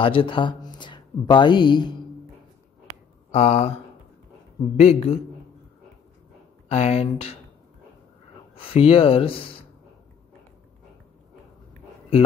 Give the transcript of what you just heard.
था। By a big and fierce.